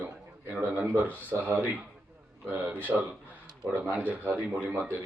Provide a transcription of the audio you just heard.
என்னோட நண்பர் ஹரி, விஷால் ஓட மேனேஜர் ஹரி மூலியமாக தெரியும்.